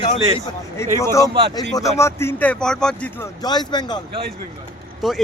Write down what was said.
এই প্রথমবার তিনটে পরপর জিতলো। জয় ইস্ট বেঙ্গল। জয় ইস্ট বেঙ্গল। তো।